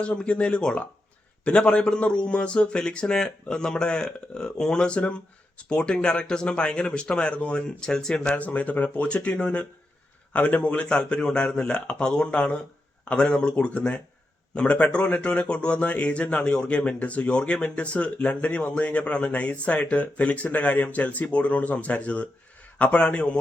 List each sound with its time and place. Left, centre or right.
0.0 s a man's voice: centre
8.4 s a man's voice: left